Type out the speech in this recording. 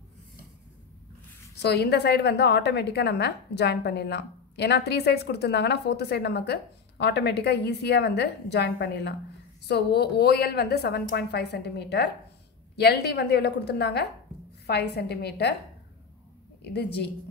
So இந்த side வந்து ஆட்டோமேட்டிக்காக நம்ம ஜாயின் பண்ணிடலாம். ஏன்னா 3 சைட்ஸ் கொடுத்துருந்தாங்கன்னா ஃபோர்த்து சைடு நமக்கு ஆட்டோமேட்டிக்காக ஈஸியாக வந்து ஜாயின் பண்ணிடலாம். ஸோ ஓஎல் வந்து 7.5 சென்டிமீட்டர், எல்டி வந்து எவ்வளோ கொடுத்துருந்தாங்க? 5 சென்டிமீட்டர், இது ஜி.